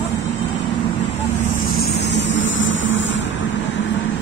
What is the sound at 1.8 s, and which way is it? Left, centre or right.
Vehicle, left.